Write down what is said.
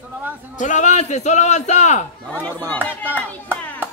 Solo avance, solo avanza. Vamos, Norma.